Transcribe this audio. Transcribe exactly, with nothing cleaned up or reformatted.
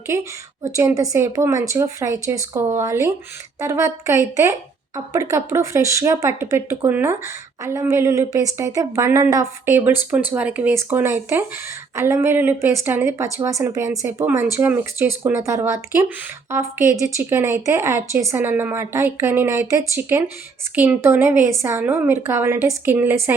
వచ్చేంతసేపు మంచిగా ఫ్రై చేసుకోవాలి. తర్వాతకైతే అప్పటికప్పుడు ఫ్రెష్గా పట్టి పెట్టుకున్న అల్లం వెల్లుల్లి పేస్ట్ అయితే one and half table spoons వరకు వేసుకొని అయితే అల్లం వెల్లుల్లి పేస్ట్ అనేది పచ్చివాసన పోయేంతసేపు మంచిగా మిక్స్ చేసుకున్న తర్వాతకి half KG chicken అయితే యాడ్ చేశాను అన్నమాట. ఇక్కడ నేనైతే చికెన్ స్కిన్తోనే వేసాను, మీరు కావాలంటే స్కిన్లెస్.